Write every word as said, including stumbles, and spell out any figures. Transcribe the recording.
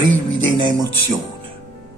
Brivide 'e n'emozione.